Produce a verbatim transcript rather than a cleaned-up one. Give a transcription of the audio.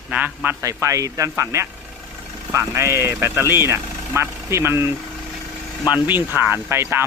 นะมัดสายไฟด้านฝั่งเนี้ย ฝั่งไอ้แบตเตอรี่เนี่ยมัดที่มัน มันวิ่งผ่านไปตาม